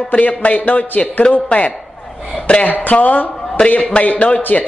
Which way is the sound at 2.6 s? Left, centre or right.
Left.